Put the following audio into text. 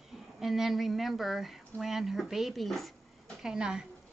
And then remember, when her babies kind of